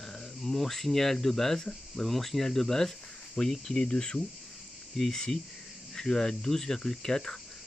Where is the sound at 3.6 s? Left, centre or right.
Left.